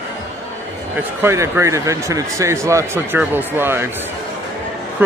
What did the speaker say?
It's quite a great invention. It saves lots of gerbils' lives.